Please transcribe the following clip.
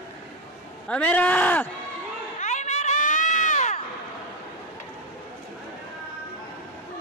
Ayo merah! Ayo merah!